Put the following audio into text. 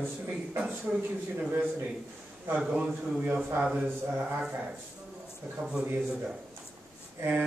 Syracuse University going through your father's archives a couple of years ago. And